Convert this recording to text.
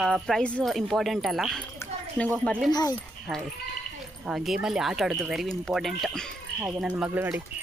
Price important ಅಲ್ಲ. ನಿಂಗೆ Merlion, hi hi. ಗೇಮಲ್ಲಿ ಆಟ ಆಡೋದು ವೆರಿ ಇಂಪಾರ್ಟೆಂಟ್. ಹಾಗೆ ನನ್ನ ಮಗಳು ನೋಡಿ.